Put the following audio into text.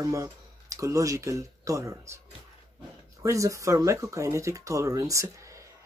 Pharmacological tolerance. Where is the pharmacokinetic tolerance?